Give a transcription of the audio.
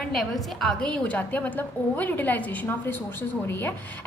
Level से आगे ही हो जाती है, मतलब over utilisation of resources हो रही है।